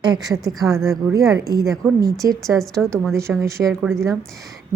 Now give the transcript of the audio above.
একসাথে খাওয়া দাওয়া করি। আর এই দেখো নিচের চার্চটাও তোমাদের সঙ্গে শেয়ার করে দিলাম।